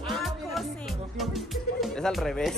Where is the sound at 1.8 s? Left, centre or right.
Centre.